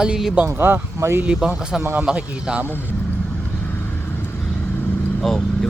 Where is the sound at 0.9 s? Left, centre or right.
Right.